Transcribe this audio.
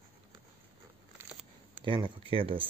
Ugye ennek a kérdős.